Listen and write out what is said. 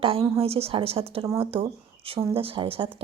Time হয়েছে 7:30টার মতো, সন্ধ্যা 7:30।